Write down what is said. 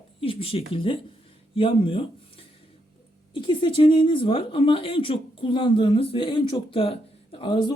Hiçbir şekilde yanmıyor. İki seçeneğiniz var ama en çok kullandığınız ve en çok da arıza